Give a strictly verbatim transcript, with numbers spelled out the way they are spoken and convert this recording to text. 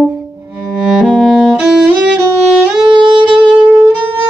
(no speech)